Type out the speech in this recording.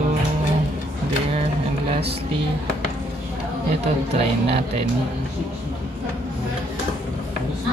There, and lastly, ito try natin.